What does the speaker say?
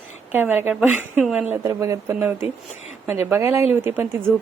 कॅमेराकडे म्हणलं तर बघत पण नव्हती, म्हणजे बघायला लागली होती पण ती झोप.